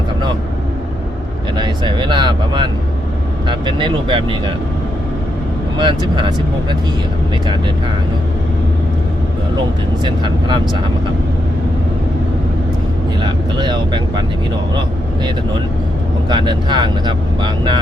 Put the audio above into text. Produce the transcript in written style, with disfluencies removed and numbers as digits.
ครับเนาะ แต่ในใส่เวลาประมาณ ถ้าเป็นในรูปแบบนี้ก็ ประมาณ15-16 นาทีครับในการเดินทางเนาะ เพื่อลงถึงเส้นทางพระราม3อะครับ นี่แหละก็เลยเอาแบ่งปันให้พี่น้องเนาะในถนนของการเดินทางนะครับ บางนา